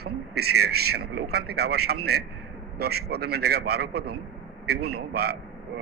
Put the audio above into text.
পিছিয়ে এসছেন। ফলে ওখান থেকে আবার সামনে 10 কদমের জায়গায় 12 কদম এগুনো বা